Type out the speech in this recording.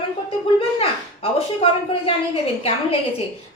করতে ভুলবেন না, অবশ্যই কমেন্ট করে জানিয়ে দেবেন কেমন লেগেছে।